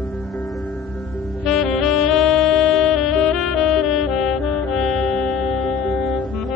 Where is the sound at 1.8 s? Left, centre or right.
Centre.